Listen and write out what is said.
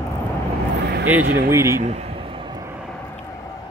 Edging and weed eating.